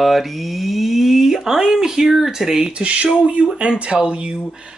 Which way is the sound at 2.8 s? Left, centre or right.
Right.